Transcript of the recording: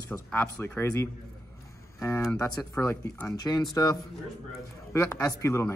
Feels absolutely crazy. And that's it for like the Unchained stuff. We got SP Little Knight.